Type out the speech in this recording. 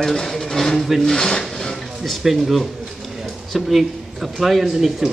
Removing the spindle. Simply apply underneath the